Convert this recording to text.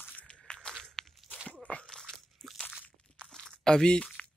अभी।